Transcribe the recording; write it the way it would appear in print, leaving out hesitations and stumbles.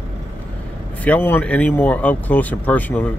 If y'all want any more up close and personal